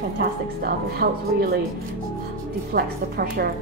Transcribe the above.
Fantastic stuff. It helps really deflects the pressure.